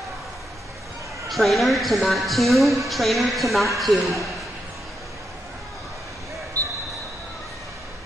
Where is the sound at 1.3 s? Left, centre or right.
Centre.